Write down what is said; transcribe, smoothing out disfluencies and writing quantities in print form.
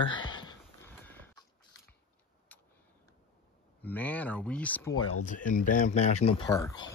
Man, are we spoiled in Banff National Park.